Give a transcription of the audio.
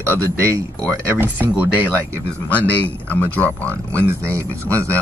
Other day or every single day. Like if it's Monday, I'ma drop on Wednesday. If it's Wednesday,